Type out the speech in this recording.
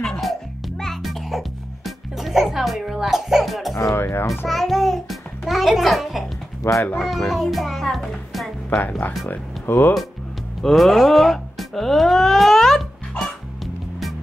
Because this is how we relax and go to sleep. Oh yeah, I'm sorry. It's okay. Bye, Lachlan. He's having fun. Bye, Lachlan. Oh, oh, oh.